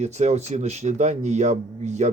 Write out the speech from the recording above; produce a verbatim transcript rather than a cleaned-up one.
Це оціночні дані. Я, я.